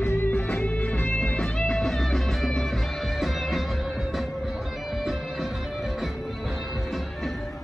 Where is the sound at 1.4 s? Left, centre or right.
Centre.